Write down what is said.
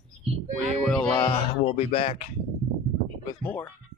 We'll be back with more.